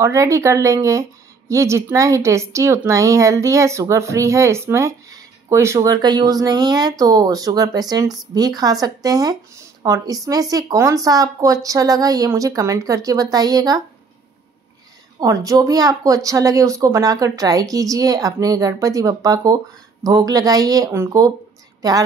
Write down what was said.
और रेडी कर लेंगे। ये जितना ही टेस्टी उतना ही हेल्दी है, शुगर फ्री है, इसमें कोई शुगर का यूज़ नहीं है, तो शुगर पेशेंट्स भी खा सकते हैं। और इसमें से कौन सा आपको अच्छा लगा ये मुझे कमेंट करके बताइएगा। और जो भी आपको अच्छा लगे उसको बनाकर ट्राई कीजिए। अपने गणपति बप्पा को भोग लगाइए, उनको प्यार।